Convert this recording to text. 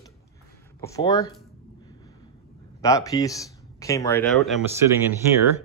Before, that piece came right out and was sitting in here.